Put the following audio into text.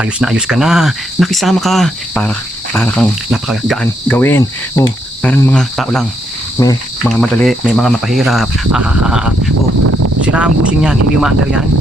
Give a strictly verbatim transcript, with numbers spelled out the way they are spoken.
Ayos na ayos ka na. Nakisama ka. Para, para kang napakagaan gawin. Oh, parang mga tao lang. May mga madali, may mga mapahirap. Ah, ah, ah, ah. Oh, sira ang busing yan, hindi umaandar yan.